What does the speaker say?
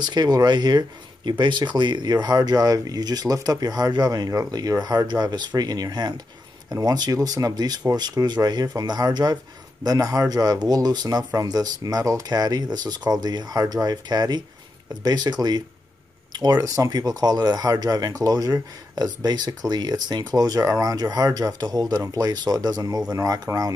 This cable right here, you basically, your hard drive, you just lift up your hard drive and your hard drive is free in your hand. And once you loosen up these four screws right here from the hard drive, then the hard drive will loosen up from this metal caddy. This is called the hard drive caddy. It's basically, or some people call it a hard drive enclosure. It's basically, it's the enclosure around your hard drive to hold it in place so it doesn't move and rock around.